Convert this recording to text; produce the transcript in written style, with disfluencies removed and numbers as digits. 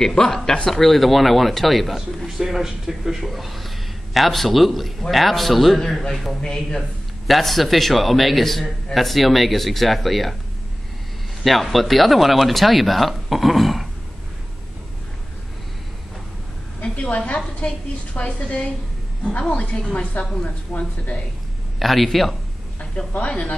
But that's not really the one I want to tell you about. So you're saying I should take fish oil? Absolutely. What about those Absolutely. other, like omega? That's the fish oil, omegas. Is it? That's the omegas, exactly, yeah. Now, but the other one I want to tell you about. And do I have to take these twice a day? I'm only taking my supplements once a day. How do you feel? I feel fine, and I.